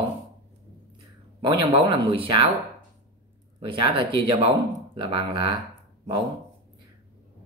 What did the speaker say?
4 nhân 4 là 16. 16 ta chia cho 4 là bằng là 4.